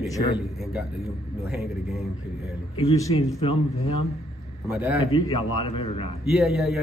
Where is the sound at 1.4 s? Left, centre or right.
Centre.